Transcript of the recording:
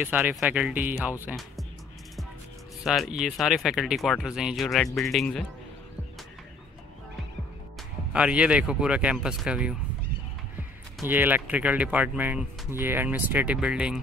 ये सारे faculty house हैं, ये सारे फैकल्टी क्वार्टर्स हैं, जो रेड बिल्डिंग्स हैं। और ये देखो पूरा कैंपस का व्यू, ये इलेक्ट्रिकल डिपार्टमेंट, ये एडमिनिस्ट्रेटिव बिल्डिंग।